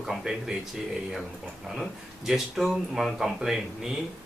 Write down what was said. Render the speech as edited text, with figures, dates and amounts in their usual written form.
Complaint raise చేయాలనుకుంటున్నాను. Just మన కంప్లైంట్ని.